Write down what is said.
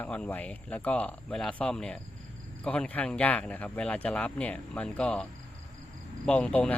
อ่อนไหว แล้วก็เวลาซ่อมเนี่ย ก็ค่อนข้างยากนะครับ เวลาจะรับเนี่ยมันก็ บอกตรงนะ